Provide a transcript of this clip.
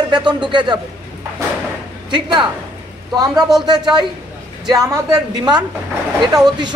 বেতন ঢুকে যাবে, ঠিক না? তো আমরা বলতে চাই যে আমাদের ডিমান্ড এটা অতি।